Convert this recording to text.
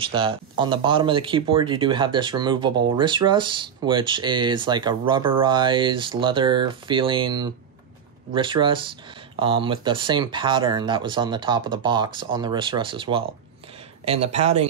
That on the bottom of the keyboard, you do have this removable wrist rest, which is like a rubberized leather feeling wrist rest, with the same pattern that was on the top of the box on the wrist rest as well. And the padding.